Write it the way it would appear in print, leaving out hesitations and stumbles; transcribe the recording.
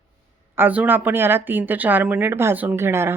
अजून आपण याला 3 ते 4 मिनिट भाजून घेणार आहोत.